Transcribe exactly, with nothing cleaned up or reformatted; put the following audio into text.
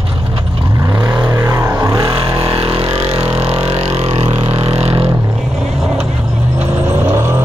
(no speech)